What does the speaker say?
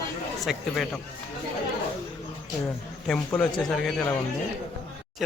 శక్తిపీఠం టెంపుల్ వచ్చేసరికి అయితే ఇలా ఉంది.